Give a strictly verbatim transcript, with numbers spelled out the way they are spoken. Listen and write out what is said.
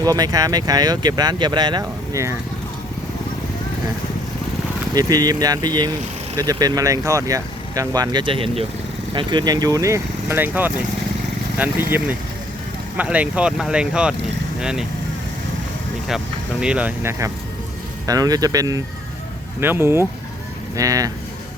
ก็ไม่ค้าไม่ขายก็เก็บร้านเก็บอะไรแล้วเนี่ย อ่ะ นี่พี่ยิมยานพี่ยิงก็จะเป็นแมลงทอดครับกลางวันก็จะเห็นอยู่กลางคืนยังอยู่นี่แมลงทอดนี่ นั่นพี่ยิมนี่ มะแรงทอดมะแรงทอดนี่นั่นนี่ นี่ครับตรงนี้เลยนะครับ แต่นู้นก็จะเป็น เนื้อหมู นะ